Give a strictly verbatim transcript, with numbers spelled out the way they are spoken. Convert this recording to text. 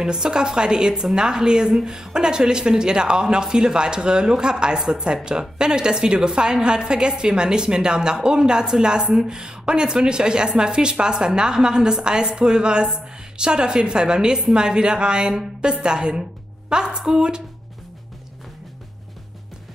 zuckerfrei punkt de zum Nachlesen und natürlich findet ihr da auch noch viele weitere Low Carb Eisrezepte. Wenn euch das Video gefallen hat, vergesst wie immer nicht, mir einen Daumen nach oben da zu lassen. Und jetzt wünsche ich euch erstmal viel Spaß beim Nachmachen des Eispulvers. Schaut auf jeden Fall beim nächsten Mal wieder rein. Bis dahin, macht's gut!